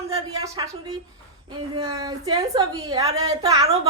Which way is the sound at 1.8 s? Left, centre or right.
Centre.